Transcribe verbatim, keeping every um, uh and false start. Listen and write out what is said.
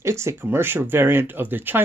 It's a commercial variant of the China.